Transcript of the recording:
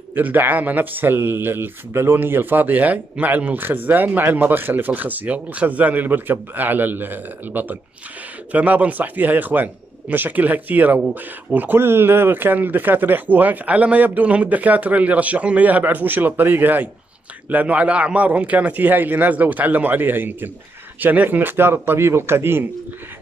الدعامه نفسها البالونيه الفاضيه هاي مع الخزان مع المضخه اللي في الخصيه والخزان اللي بيركب أعلى البطن. فما بنصح فيها يا اخوان، مشاكلها كثيرة، والكل كان الدكاترة يحكوها، على ما يبدو انهم الدكاترة اللي رشحونا إياها بيعرفوش الا الطريقة هاي، لأنه على أعمارهم كانت هي هاي اللي نازله وتعلموا عليها يمكن. عشان هيك بنختار الطبيب القديم.